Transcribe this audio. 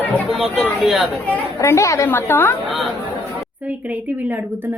మొత్తం 250. 250 మొత్తం. సో ఇక్కడైతే వీళ్ళు అడుగుతున్నారు.